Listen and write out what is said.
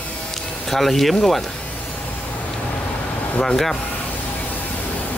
Khá là hiếm các bạn ạ. Vàng gam.